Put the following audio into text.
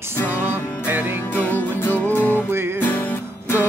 Son, that ain't going nowhere.